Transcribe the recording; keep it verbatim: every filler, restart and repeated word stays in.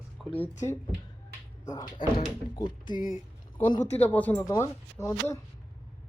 খুলে দিচ্ছি। একটা কুর্তি, কোন কুর্তিটা পছন্দ তোমার এর মধ্যে?